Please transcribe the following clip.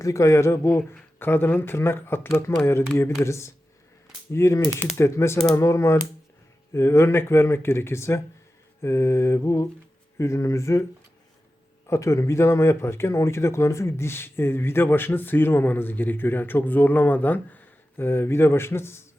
Ayarı bu kadranın tırnak atlatma ayarı diyebiliriz. 20 şiddet mesela normal örnek vermek gerekirse bu ürünümüzü atıyorum vidalama yaparken 12'de kullanıyorsunuz. Diş vida başını sıyırmamanız gerekiyor. Yani çok zorlamadan vida başını.